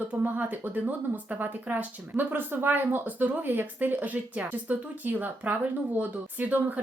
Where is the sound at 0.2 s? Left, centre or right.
Right.